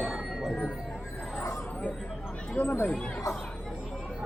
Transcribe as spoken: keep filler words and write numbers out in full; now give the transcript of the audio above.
ഇതൊന്നും.